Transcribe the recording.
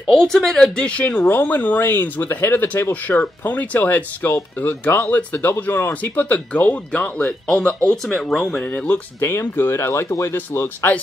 Ultimate Edition Roman Reigns with the head of the table shirt, ponytail head sculpt, the gauntlets, the double joint arms. He put the gold gauntlet on the Ultimate Roman, and it looks damn good. I like the way this looks.